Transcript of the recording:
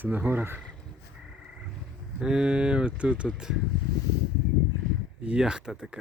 На горах. Отут от яхта така.